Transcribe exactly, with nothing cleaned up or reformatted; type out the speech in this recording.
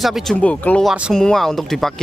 Sapi jumbo keluar semua untuk di pagi.